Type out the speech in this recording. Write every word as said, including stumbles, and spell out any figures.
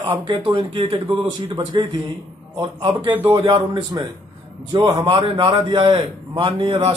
अब के तो इनकी एक एक दो दो सीट बच गई थी और अब के दो हज़ार उन्नीस में जो हमारे नारा दिया है माननीय राष्ट्र।